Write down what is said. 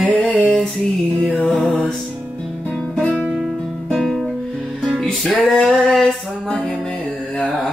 Decías. Y si él es alma gemela.